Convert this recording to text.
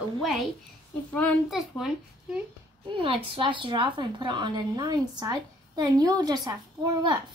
Away from this one, like slash it off and put it on the 9 side, then you'll just have 4 left.